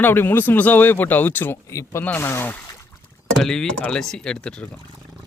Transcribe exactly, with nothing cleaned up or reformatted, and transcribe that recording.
அப்படி முழுசு முழுசாகவே போட்டு அவிச்சிருவோம். இப்போ தான் நாங்கள் கழுவி அலசி எடுத்துகிட்டு இருக்கோம்.